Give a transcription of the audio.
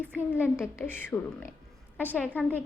Finland একটা শোরুমে। আর সেখান থেকে।